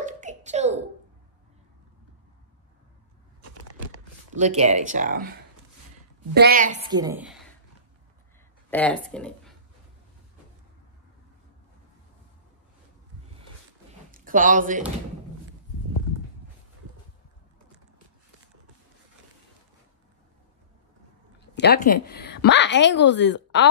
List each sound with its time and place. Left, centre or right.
0.0 s a sound: centre
4.3 s speech: centre
6.3 s a woman's voice: right; by 7.4 s centre
8.6 s speech: centre
14.1 s speech: centre
21.5 s a woman's voice: left